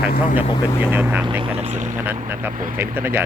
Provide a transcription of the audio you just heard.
ทางช่องยังคงเป็นเพียงแนวทางในการนำเสนอเท่านั้นนะครับโปรดใช้วิจารณญาณ